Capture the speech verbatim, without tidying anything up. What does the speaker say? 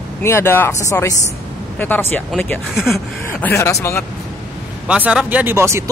Ini ada aksesoris Toyota Rush ya, unik ya. Ada Rush banget. Ban serep dia di bawah situ.